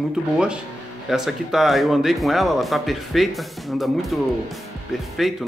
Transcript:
Muito boas. Essa aqui tá, eu andei com ela, ela tá perfeita, anda muito perfeito.